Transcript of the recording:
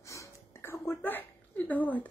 Ndikangodai ndinavata.